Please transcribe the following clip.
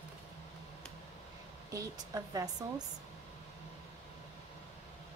Eight of Vessels.